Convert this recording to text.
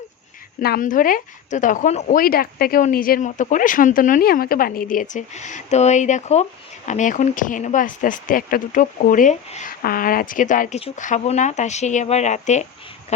নাম ধরে, তো তখন ওই ডাকটাকে ও নিজের মতো করে সন্তননী আমাকে বানিয়ে দিয়েছে। তো এই দেখো আমি এখন খেয়ে নেবো আস্তে আস্তে একটা দুটো করে। আর আজকে তো আর কিছু খাবো না, তা সেই আবার রাতে।